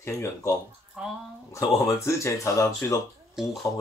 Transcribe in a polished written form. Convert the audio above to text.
天元宫。哦，我们之前常常去都扑空。